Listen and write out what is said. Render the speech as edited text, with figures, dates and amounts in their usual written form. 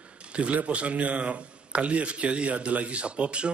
Τη βλέπω σαν μια καλή ευκαιρία ανταλλαγής απόψεων.